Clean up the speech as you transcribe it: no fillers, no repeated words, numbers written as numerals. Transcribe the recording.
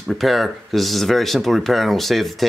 repair, because this is a very simple repair and it will save the